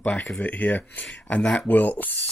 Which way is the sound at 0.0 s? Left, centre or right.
Left.